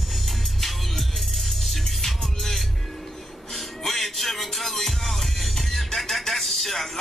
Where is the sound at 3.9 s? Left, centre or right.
Centre.